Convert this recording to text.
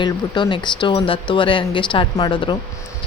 ಹೇಳ್ಬಿಟ್ಟು ನೆಕ್ಸ್ಟು ಒಂದು 10:30 ಹಂಗೆ ಸ್ಟಾರ್ಟ್ ಮಾಡಿದ್ರು.